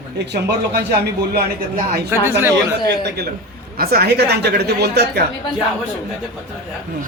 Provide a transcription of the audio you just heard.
एक 100 लोकांशी आम्ही बोललो आणि त्यातल्या 80 लोकांनी हे मत व्यक्त केलं. असं आहे का त्यांच्याकडे? ते बोलतात का? जे आवश्यक आहे ते पत्र द्या.